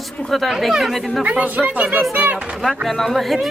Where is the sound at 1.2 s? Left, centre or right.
Right.